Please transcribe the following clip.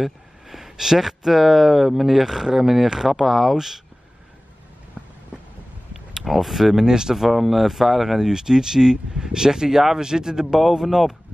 Zegt meneer Grapperhaus, of minister van Veiligheid en Justitie, zegt hij, ja, we zitten er bovenop.